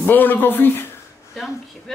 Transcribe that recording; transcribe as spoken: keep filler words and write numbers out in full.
Bonenkoffie. Dankjewel.